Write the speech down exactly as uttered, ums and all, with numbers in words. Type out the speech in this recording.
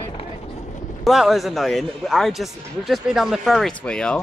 That was annoying. I just, we've just been on the Ferris wheel.